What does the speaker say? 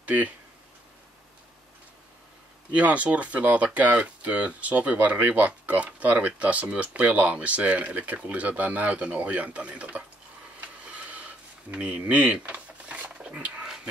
Ihan surffilauta käyttöön, sopiva rivakka, tarvittaessa myös pelaamiseen, eli kun lisätään näytön ohjainta, niin.